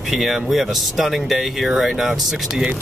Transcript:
p.m. We have a stunning day here right now. It's 68